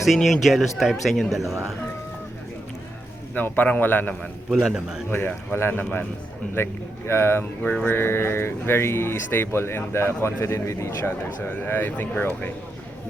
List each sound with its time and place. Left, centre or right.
0.0 s speech: centre
3.3 s speech: left
4.7 s a man's voice: centre
5.5 s speech: left
7.1 s speech: left
7.6 s speech: centre
7.9 s speech: left
11.6 s speech: left